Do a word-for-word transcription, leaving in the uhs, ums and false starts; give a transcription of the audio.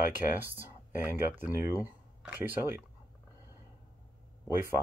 Die cast and got the new Chase Elliott. Wave five.